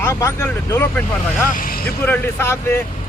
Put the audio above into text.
ಆ ಭಾಗದಲ್ಲಿ ಡೆವಲಪ್ಮೆಂಟ್ ಮಾಡಿದಾಗ ದಿಬ್ಬೂರಹಳ್ಳಿ, ಸಾದಲಿ.